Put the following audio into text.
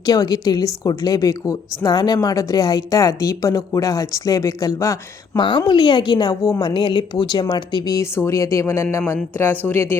ಮುಖ್ಯವಾಗಿ ತಿಳಿಸ್ಕೊಡ್ಲೇಬೇಕು. ಸ್ನಾನ ಮಾಡಿದ್ರೆ ಆಯಿತಾ, ದೀಪನೂ ಕೂಡ ಹಚ್ಚಲೇಬೇಕಲ್ವಾ? ಮಾಮೂಲಿಯಾಗಿ ನಾವು ಮನೆಯಲ್ಲಿ ಪೂಜೆ ಮಾಡ್ತೀವಿ, ಸೂರ್ಯದೇವನನ್ನು ಮಂತ್ರ, ಸೂರ್ಯದೇವ.